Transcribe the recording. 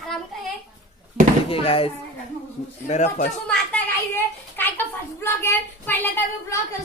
आराम का है। देखिए गाइस, मेरा फर्स्ट को मारता है गाइस, ये काय का फर्स्ट ब्लॉग है, पहले का भी ब्लॉग है।